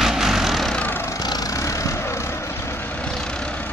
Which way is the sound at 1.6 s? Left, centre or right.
Left.